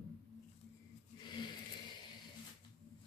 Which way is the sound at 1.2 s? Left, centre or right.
Centre.